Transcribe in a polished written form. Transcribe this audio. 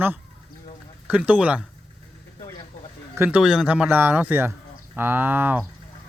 เนาะ ขึ้นตู้ล่ะ ขึ้นตู้ยังธรรมดาเนาะเสีย อ้าว